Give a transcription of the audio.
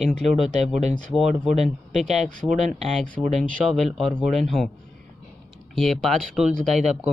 Include होता है wooden sword, wooden pickaxe, wooden axe, wooden shovel और वुडन हो। ये 5 टूल्स गाइस आपको।